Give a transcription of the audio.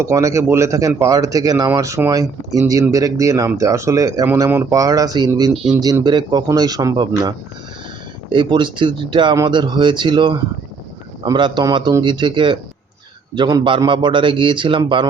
অনেকে বলে থাকেন পাহাড় থেকে নামার সময় ইঞ্জিন ব্রেক দিয়ে নামতে। আসলে এমন এমন পাহাড় আছে ইঞ্জিন ব্রেক কখনোই সম্ভব না। এই পরিস্থিতিটা আমাদের হয়েছিল। আমরা তমাতুঙ্গি থেকে যখন বার্মা বর্ডারে গিয়েছিলাম, বার্মা